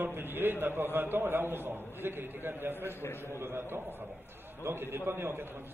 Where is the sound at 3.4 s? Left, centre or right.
Right.